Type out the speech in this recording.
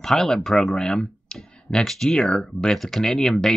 Pilot program next year, but the Canadian-based